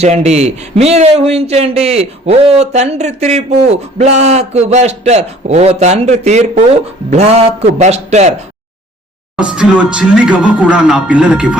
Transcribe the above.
ఊహించండి, మీరే ఊహించండి. ఓ తండ్రి తీర్పు బ్లాక్ బస్టర్, ఓ తండ్రి తీర్పు బ్లాక్ బస్టర్. ఆస్తిలో చిల్లి గవ్వ కూడా నా పిల్లలకి.